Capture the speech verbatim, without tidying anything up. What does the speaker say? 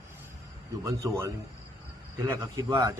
อยู่บนสวน ทีแรกก็คิดว่า